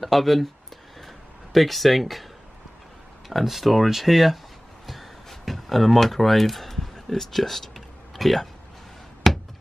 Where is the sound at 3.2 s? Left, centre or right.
Centre.